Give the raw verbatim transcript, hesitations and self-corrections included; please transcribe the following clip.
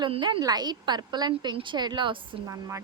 ఉంది and light purple and pink షేడ్లో వస్తుంది అనమాట.